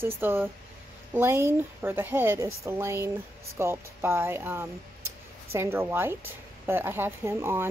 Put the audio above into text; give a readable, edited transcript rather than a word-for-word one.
This is the Lane, or the head is the Lane sculpt by Sandra White, but I have him on.